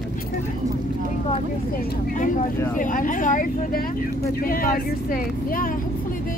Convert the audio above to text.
Thank God you're safe. Thank God you're safe. I'm sorry for them, but thank God you're safe. Yeah, hopefully they.